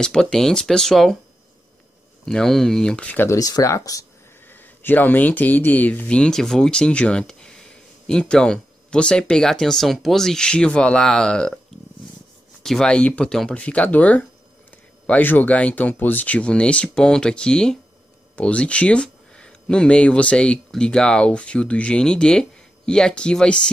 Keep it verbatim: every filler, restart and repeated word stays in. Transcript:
Potentes, pessoal, não em amplificadores fracos, geralmente aí de vinte volts em diante. Então, você vai pegar a tensão positiva lá que vai ir para o teu amplificador, vai jogar então positivo nesse ponto aqui, positivo. No meio você vai ligar o fio do G N D e aqui vai ser